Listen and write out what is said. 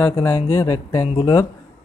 कहलाएंगे? रेक्टेंगुलर।